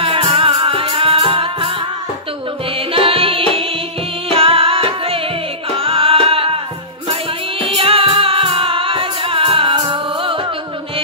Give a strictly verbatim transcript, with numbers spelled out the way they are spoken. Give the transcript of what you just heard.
चढ़ाया था, तूने नहीं किया स्वीकार। मैया जाओ, तूने।